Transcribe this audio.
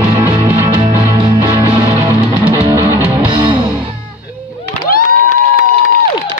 (no speech)